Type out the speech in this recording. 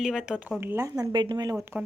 ಇವತ್ತು ಓದ್ಕೊಂಡಿಲ್ಲ, ನಾನು ಬೆಡ್ ಮೇಲೆ ಓದ್ಕೊತಾ.